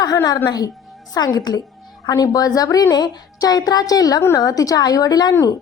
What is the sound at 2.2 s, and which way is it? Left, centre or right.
A woman's voice, left.